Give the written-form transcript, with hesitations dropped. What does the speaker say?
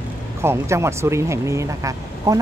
ของจังหวัดสุรินทร์แห่งนี้นะคะก็